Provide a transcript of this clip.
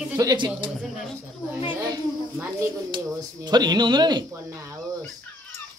एकछिन। मान्ने गुन्ने होस्। छोरी हिँड्नु हुँदैन नि। पढ्न आओस्।